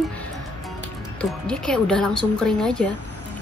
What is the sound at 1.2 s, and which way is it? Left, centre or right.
Speech, centre.